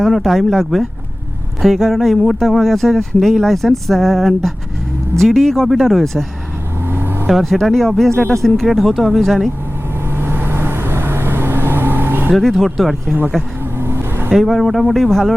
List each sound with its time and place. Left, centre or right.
0.0 s speech: centre
6.8 s vehicle: right
7.3 s speech: centre
10.2 s vehicle: right
12.3 s speech: centre
13.7 s vehicle: right
14.3 s speech: centre